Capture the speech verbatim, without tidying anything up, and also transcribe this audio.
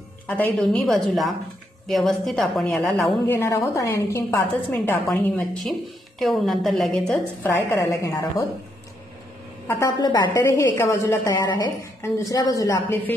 आता ही दोन्ही बाजूला व्यवस्थित आपण याला लावून घेणार आहोत आणि आणखीन पाचच मिनिटं आपण ही मच्छी ठेवून नंतर लगेचच फ्राय करायला घेणार आहोत. आता आपलं बॅटरही एका बाजूला तयार आहे आणि दुसऱ्या बाजूला आपली फिश.